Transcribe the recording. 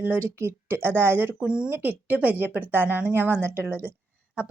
ഒരു കിറ്റ്, അതായത് ഒരു കുഞ്ഞു കിറ്റ് പരിചയപ്പെടുത്താനാണ് ഞാൻ വന്നിട്ടുള്ളത്. അപ്പോൾ.